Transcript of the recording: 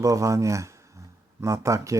Zapotrzebowanie na takie.